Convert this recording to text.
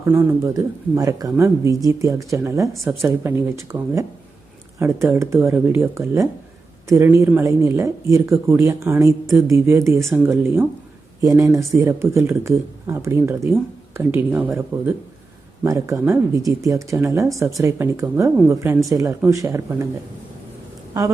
பார்க்கணும் போது மறக்காமல் விஜி தியாக் சேனலை சப்ஸ்கிரைப் பண்ணி வச்சுக்கோங்க. அடுத்து அடுத்து வர வீடியோக்களில் திருநீர்மலைனில் இருக்கக்கூடிய அனைத்து திவ்ய தேசங்கள்லேயும் என்னென்ன சிறப்புகள் இருக்குது அப்படின்றதையும் கண்டினியூவாக வரப்போகுது. மறக்காமல் விஜி தியாக் சேனலை சப்ஸ்கிரைப் பண்ணிக்கோங்க. உங்கள் ஃப்ரெண்ட்ஸ் எல்லாருக்கும் ஷேர் பண்ணுங்கள்.